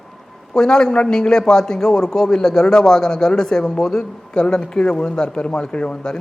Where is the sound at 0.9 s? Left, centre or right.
Left.